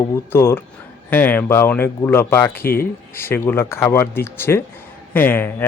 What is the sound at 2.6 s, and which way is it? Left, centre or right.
Speech, left.